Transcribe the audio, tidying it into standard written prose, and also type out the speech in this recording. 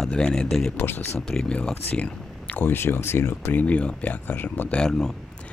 2 nedelje pošto sam primio vakcinu. Koju si vakcinu primio? Ja kažem Modernu.